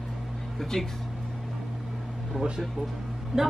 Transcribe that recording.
Sa cheeks. Pro chef, oh.